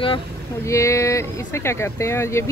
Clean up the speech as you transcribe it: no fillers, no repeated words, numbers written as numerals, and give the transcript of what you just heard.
ये इसे क्या कहते हैं, ये भी।